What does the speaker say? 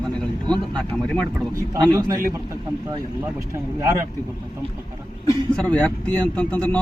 ಇಟ್ಕೊಂಡು ನಾ ಕಾಮಗಾರಿ ಮಾಡಿಕೊಡ್ಬೇಕು. ಈ ತಾಲೂಕಿನಲ್ಲಿ ಬರ್ತಕ್ಕಂಥ ಎಲ್ಲ ಬಸ್ ಸ್ಟ್ಯಾಂಡ್ಗಳು ಯಾರು ವ್ಯಾಪ್ತಿಗೆ ಬರ್ತಾವೆ ತಮ್ಮ ಪ್ರಕಾರ? ಸರ್, ವ್ಯಾಪ್ತಿ ಅಂತಂತಂದ್ರೆ ನಾವು.